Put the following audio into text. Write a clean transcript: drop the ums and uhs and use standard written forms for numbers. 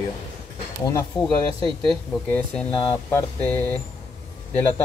Una fuga de aceite, lo que es en la parte de la